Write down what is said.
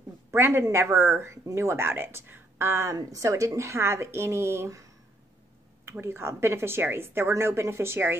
Brandon never knew about it. So it didn't have any, what do you call it, beneficiaries. There were no beneficiaries.